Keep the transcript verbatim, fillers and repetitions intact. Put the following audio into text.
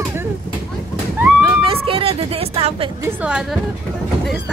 Do be scared, they stop it. This one. They stop.